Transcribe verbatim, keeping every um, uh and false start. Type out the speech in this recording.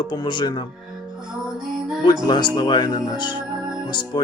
Допоможи нам. Будь благословенний наш Господь.